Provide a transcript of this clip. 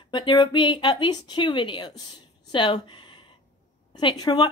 But there will be at least two videos. So, thanks for watching.